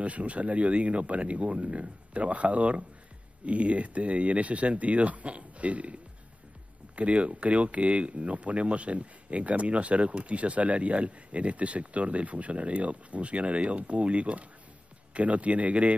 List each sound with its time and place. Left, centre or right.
0.0 s speech: right
7.0 s speech: right